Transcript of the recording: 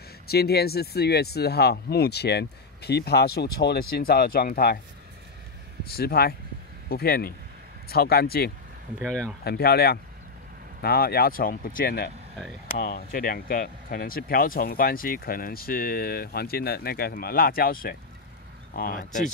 今天是4月4号，目前枇杷树抽了新梢的状态，实拍不骗你，超干净，很漂亮，很漂亮。然后蚜虫不见了，哎，哦，就两个，可能是瓢虫的关系，可能是黄金的那个什么辣椒水，啊，季。